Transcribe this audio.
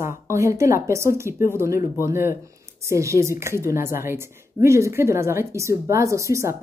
En réalité, la personne qui peut vous donner le bonheur, c'est Jésus-Christ de Nazareth. Oui, Jésus-Christ de Nazareth, il se base sur sa